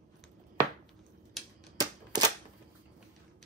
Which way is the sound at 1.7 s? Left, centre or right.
Centre.